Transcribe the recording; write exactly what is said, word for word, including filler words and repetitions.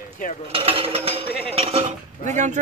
Yeah, bro. Nigga, I'm trying.